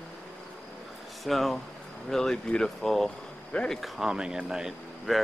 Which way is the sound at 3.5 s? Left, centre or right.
Centre.